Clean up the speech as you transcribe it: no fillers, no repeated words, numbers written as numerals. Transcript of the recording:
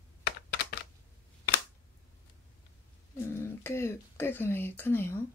꽤 금액이 크네요.